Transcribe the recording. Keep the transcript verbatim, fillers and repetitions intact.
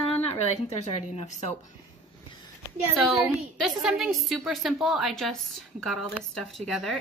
No, not really. I think there's already enough soap. Yeah, so already, this is something super simple. I just got all this stuff together.